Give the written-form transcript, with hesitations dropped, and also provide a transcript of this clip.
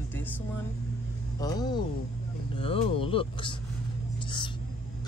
This one, oh no, look.